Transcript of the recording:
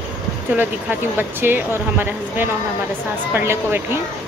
चलो दिखाती हूँ, बच्चे और हमारे हस्बैंड और हमारे सास पढ़ने को बैठे हैं।